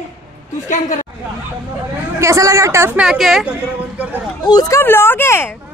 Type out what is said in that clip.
तू स्कैम कर। कैसा लगा टर्फ में आके? उसका व्लॉग है।